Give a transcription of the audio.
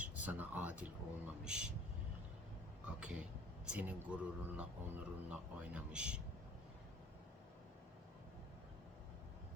Sana adil olmamış. Okey. Senin gururunla, onurunla oynamış.